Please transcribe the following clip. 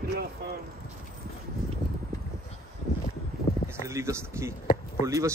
He's gonna leave us the key. Bro, leave us.